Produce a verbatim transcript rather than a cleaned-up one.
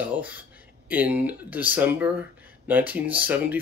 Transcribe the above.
In December nineteen seventy.